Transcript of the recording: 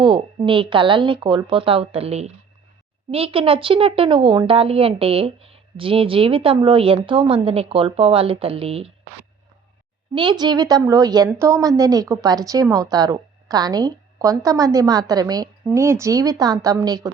నీ కలల్ని కోల్పోతావు తల్లి. నీకు నచ్చినట్టు నువ్వు ఉండాలి అంటే నీ జీవితంలో ఎంతోమందిని కోల్పోవాలి తల్లి. నీ జీవితంలో ఎంతోమంది నీకు పరిచయం అవుతారు, కానీ కొంతమంది మాత్రమే నీ జీవితాంతం నీకు.